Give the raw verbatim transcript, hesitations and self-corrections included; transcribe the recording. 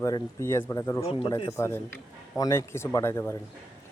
পারেন, পেঁয়াজ বানাইতে, রসুন বানাইতে পারেন, অনেক কিছু বানাইতে পারেন।